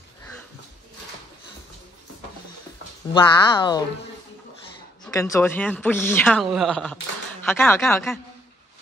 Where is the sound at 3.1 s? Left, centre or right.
Centre.